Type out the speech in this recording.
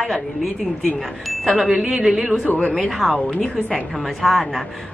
กับลิลลี่จริงๆอะสำหรับลิลลี่ลิลลี่รู้สึกว่ามันไม่เทา นี่คือแสงธรรมชาตินะ